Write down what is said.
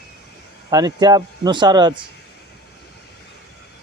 आणि त्यानुसारच.